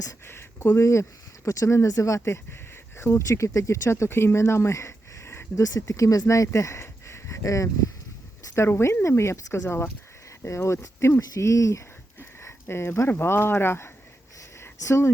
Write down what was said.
Коли почали називати хлопчиків та дівчаток іменами досить такими, знаєте, старовинними, я б сказала, от Тимофій, Варвара, Соломія.